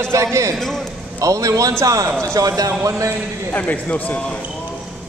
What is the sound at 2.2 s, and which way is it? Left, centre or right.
Speech, right.